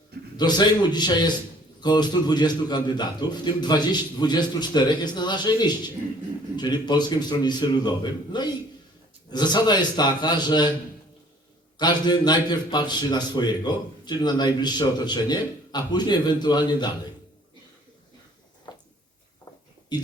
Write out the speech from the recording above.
Do Sejmu dzisiaj jest około 120 kandydatów, w tym 20, 24 jest na naszej liście, czyli w Polskim Stronnictwie Ludowym. No i zasada jest taka, że każdy najpierw patrzy na swojego, czyli na najbliższe otoczenie, a później ewentualnie dalej. I